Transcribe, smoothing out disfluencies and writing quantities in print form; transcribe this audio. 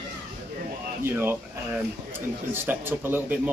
You know, and stepped up a little bit more.